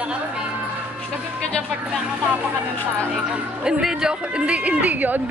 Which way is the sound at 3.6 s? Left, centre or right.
Centre.